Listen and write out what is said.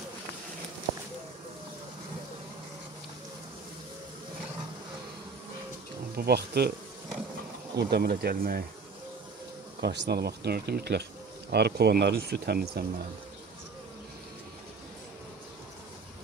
Bu vaxtı qurd əmələ gəlməyi qarşısını almaqdan ötürü mütləq arı kovanlarının üstü təmizlənməlidir.